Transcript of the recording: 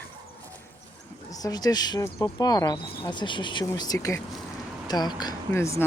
Завжди ж по парам, а це щось чомусь тільки так, не знаю.